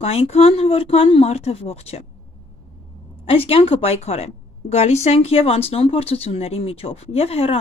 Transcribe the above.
Այնքան, որքան մարդը ողջ է։ Այս կյանքը պայքար է։ Գալիս ենք և անցնում փորձությունների միջով և հեռանում։